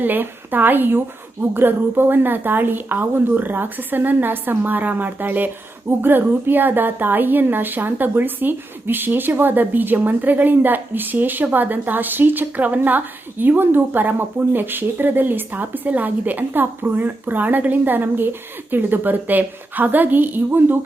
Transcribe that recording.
ತಾಯಿಯು ಉಗ್ರ ರೂಪವನ್ನು ತಾಳಿ ಆ ಒಂದು ರಾಕ್ಷಸನನ್ನ ಸಂಹಾರ ಮಾಡ್ತಾಳೆ. ಉಗ್ರ ರೂಪಿಯಾದ ತಾಯಿಯನ್ನ ಶಾಂತಗೊಳಿಸಿ ವಿಶೇಷವಾದ ಬೀಜ ಮಂತ್ರಗಳಿಂದ ವಿಶೇಷವಾದಂತಹ ಶ್ರೀಚಕ್ರವನ್ನ ಈ ಒಂದು ಪರಮ ಪುಣ್ಯ ಕ್ಷೇತ್ರದಲ್ಲಿ ಸ್ಥಾಪಿಸಲಾಗಿದೆ ಅಂತ ಪುರಾಣಗಳಿಂದ ನಮಗೆ ತಿಳಿದು ಬರುತ್ತೆ. ಹಾಗಾಗಿ ಈ ಒಂದು